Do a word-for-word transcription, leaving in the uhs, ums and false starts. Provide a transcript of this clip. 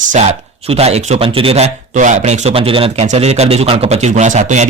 સાત શું થાય? એકસો પંચોતેર થાય. તો આપણે એકસો પંચોતેર કેન્સલ કરી દઈશું, કારણ કે પચીસ ગુણ્યા સાત તો અહીંયાથી.